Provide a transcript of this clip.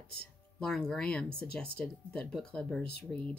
Lauren Graham suggested that book clubbers read.